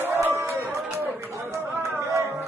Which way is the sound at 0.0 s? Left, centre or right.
Right.